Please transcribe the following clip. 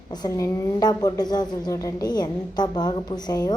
అసలు నిండా బొడ్డు జాజులు చూడండి ఎంత బాగా పూసాయో.